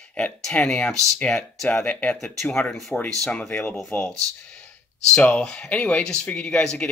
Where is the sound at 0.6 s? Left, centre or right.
Centre.